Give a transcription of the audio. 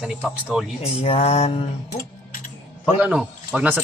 Ni Pops Tolits. Ayan. Pag ano, pag nasa